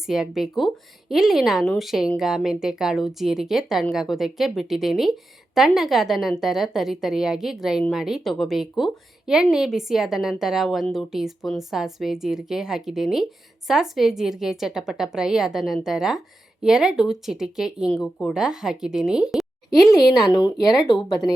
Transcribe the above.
ಬಿಸಿಯಾಗಬೇಕು. ಇಲ್ಲಿ ನಾನು ಶೇಂಗಾ, ಮೆಂತೆಕಾಳು, ಜೀರಿಗೆ ತಣ್ಣಗಾಗೋದಕ್ಕೆ ಬಿಟ್ಟಿದ್ದೀನಿ. ತಣ್ಣಗಾದ ನಂತರ ತರಿ ತರಿಯಾಗಿ ಗ್ರೈಂಡ್ ಮಾಡಿ ತಗೋಬೇಕು. ಎಣ್ಣೆ ಬಿಸಿಯಾದ ನಂತರ 1 ಟೀ ಸ್ಪೂನ್ ಸಾಸಿವೆ, ಜೀರಿಗೆ ಹಾಕಿದ್ದೀನಿ. ಸಾಸಿವೆ, ಜೀರಿಗೆ ಚಟಪಟ ಫ್ರೈ ಆದ ನಂತರ 2 ಚಿಟಿಕೆ ಇಂಗು ಕೂಡ ಹಾಕಿದ್ದೀನಿ. ಇಲ್ಲಿ ನಾನು 2 ಬದನೆ.